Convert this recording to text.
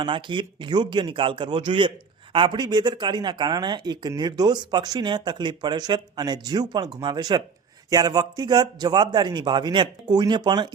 નાખી યોગ્ય નિકાલ કરવો જોઈએ. આપણી બેદરકારીના કારણે એક નિર્દોષ પક્ષીને તકલીફ પડે છે અને જીવ પણ ગુમાવે છે, ત્યારે વ્યક્તિગત જવાબદારી નિભાવીને કોઈને પણ.